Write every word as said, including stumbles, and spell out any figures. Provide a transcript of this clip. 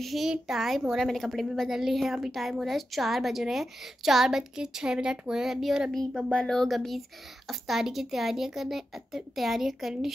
ही time हो रहा है, मैंने कपड़े भी बदल लिए हैं। अभी टाइम हो रहा है चार बज रहे हैं, चार बज के छः मिनट हुए हैं अभी। और अभी मम्मा लोग अभी अफ्तारी की तैयारियाँ करने तैयारियाँ करनी।